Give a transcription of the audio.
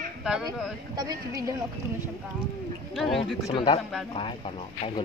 Tapi dipindah nang gedung SMK. Oh, sementara kae kono, kae.